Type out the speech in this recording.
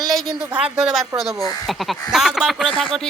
কিন্তু ঘাট ধরে বার করে দেবো। দাঁত বার করে থাকো ঠিক।